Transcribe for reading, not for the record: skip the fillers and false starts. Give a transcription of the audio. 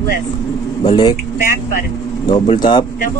List. Balik. Back button. Double tap. Double.